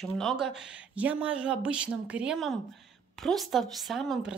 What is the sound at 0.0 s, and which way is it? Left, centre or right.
A woman's voice, centre.